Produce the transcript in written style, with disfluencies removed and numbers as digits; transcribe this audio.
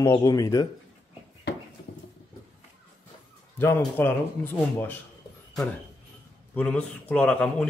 Muammo bo'lmaydi. Jami buqalarimiz 10 bosh. Mana bunimiz quloq raqami.